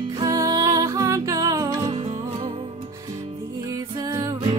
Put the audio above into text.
Can't go home. These are.